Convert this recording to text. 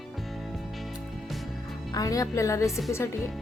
आणि आपल्याला रेसिपीसाठी.